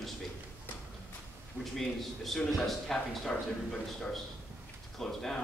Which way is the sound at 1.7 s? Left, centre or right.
Centre.